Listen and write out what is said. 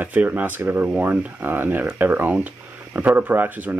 My favorite mask I've ever worn and ever owned. My Proto Proaxis were